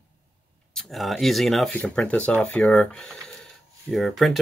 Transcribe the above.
Easy enough. You can print this off your printer.